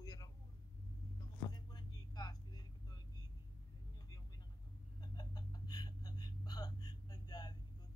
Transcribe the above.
Kuya Raul. Naku, pasend po ng Gcash. Pili ko to Gini. Alam nyo, bigyan ko ng ano. Ang Jollibee.